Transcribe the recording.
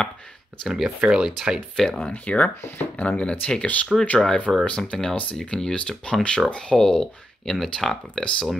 It's going to be a fairly tight fit on here. And I'm going to take a screwdriver or something else that you can use to puncture a hole in the top of this. So let